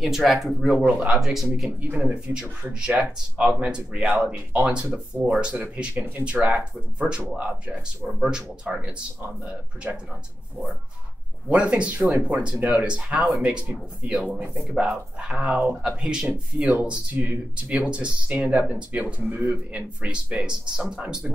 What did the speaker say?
Interact with real-world objects, and we can even in the future project augmented reality onto the floor so that a patient can interact with virtual objects or virtual targets projected onto the floor. One of the things that's really important to note is how it makes people feel. When we think about how a patient feels to be able to stand up and to be able to move in free space, sometimes the